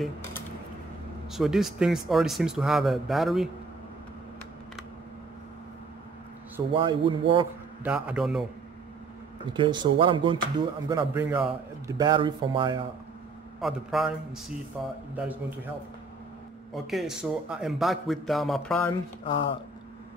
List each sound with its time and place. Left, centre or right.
0.0 s a sound: centre
1.3 s a man's voice: centre
6.7 s a man's voice: centre
7.8 s a man's voice: centre
9.5 s speech: centre
13.6 s a man's voice: centre
16.7 s a man's voice: centre
19.2 s speech: centre